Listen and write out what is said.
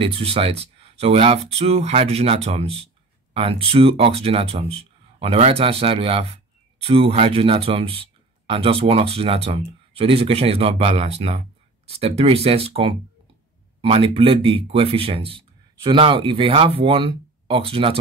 The two sides. So we have two hydrogen atoms and two oxygen atoms. On the right hand side, we have two hydrogen atoms and just one oxygen atom. So this equation is not balanced now. Step 3 says manipulate the coefficients. So now if we have one oxygen atom